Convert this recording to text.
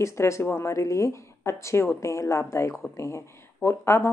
किस तरह से वो हमारे लिए अच्छे होते हैं, लाभदायक होते हैं। और अब हम।